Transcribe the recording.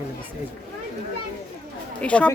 এই সব।